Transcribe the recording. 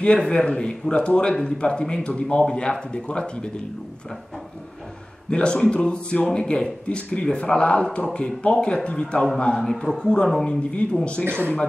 Pierre Verlet, curatore del Dipartimento di Mobili e Arti Decorative del Louvre. Nella sua introduzione Getty scrive fra l'altro che poche attività umane procurano a un individuo un senso di maggiore